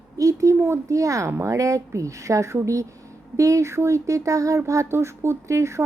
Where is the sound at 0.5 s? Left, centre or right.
Right.